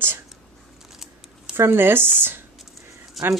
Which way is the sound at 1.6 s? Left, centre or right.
Right.